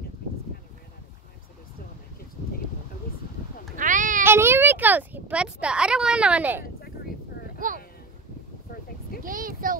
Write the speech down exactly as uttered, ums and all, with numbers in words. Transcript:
And here he goes. He puts the other one on it. Decorate for, um, for Thanksgiving. Okay, so.